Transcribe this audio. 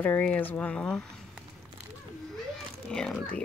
As well. And the